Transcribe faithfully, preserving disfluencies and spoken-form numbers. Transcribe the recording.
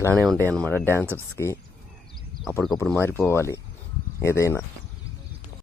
ఇలానే ఉంటాయి అన్నమాట డ్యాన్సర్స్కి, అప్పటికప్పుడు మారిపోవాలి ఏదైనా.